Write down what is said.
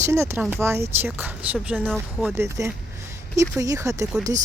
Чи на трамвайчик, щоб вже не обходити, і поїхати кудись.